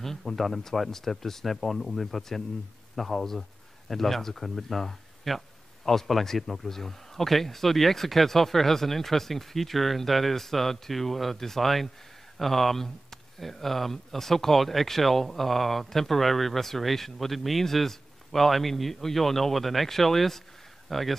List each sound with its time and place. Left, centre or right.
0.0 s speech: centre